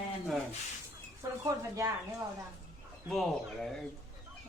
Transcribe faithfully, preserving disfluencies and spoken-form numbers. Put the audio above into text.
เออ คนคนพันยาให้เราดัง บ่อะไร.